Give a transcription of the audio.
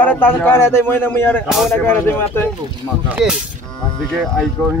Tanu kare te moina mui are, auna kare te mate. Así que ahí con.